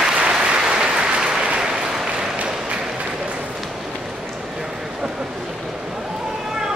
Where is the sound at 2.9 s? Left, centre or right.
Right.